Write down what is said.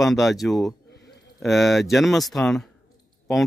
दा जो जन्म स्थान।